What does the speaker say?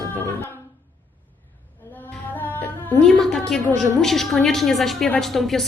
Nie ma takiego, że musisz koniecznie zaśpiewać tą piosenkę.